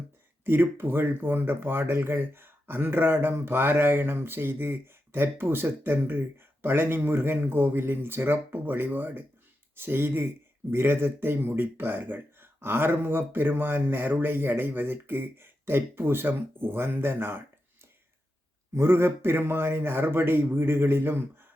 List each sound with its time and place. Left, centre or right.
0.4 s speech: right
18.7 s speech: right